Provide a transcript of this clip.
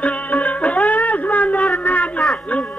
Osman Armenia.